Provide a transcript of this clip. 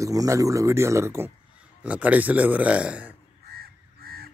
இதுக்கு முன்னாடி உள்ள வீடியோவில் இருக்கும். ஆனால் கடைசியில் இவரை.